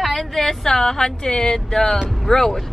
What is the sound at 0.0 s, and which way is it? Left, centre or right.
A woman's voice, centre.